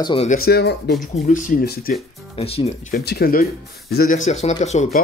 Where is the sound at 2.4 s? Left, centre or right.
Left.